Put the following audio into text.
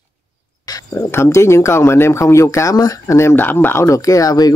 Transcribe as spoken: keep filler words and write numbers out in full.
Thậm chí những con mà anh em không vô cám á, anh em đảm bảo được cái a vê.